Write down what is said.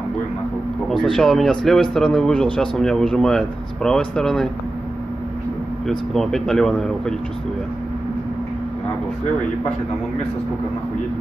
Будем нахуй. Он сначала меня с левой стороны выжил, сейчас он меня выжимает с правой стороны. Придется потом опять налево, наверное, уходить, чувствую я. Надо было слева ебашить, там вон место сколько нахуй едем.